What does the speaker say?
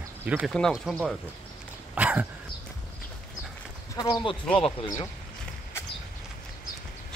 이렇게 큰 나무 처음 봐요, 저. 차로 한번 들어와 봤거든요.